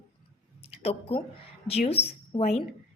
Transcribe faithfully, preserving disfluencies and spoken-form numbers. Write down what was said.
ತೊಕ್ಕು, juice, wine.